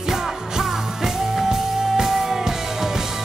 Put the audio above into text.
Your heartbeat.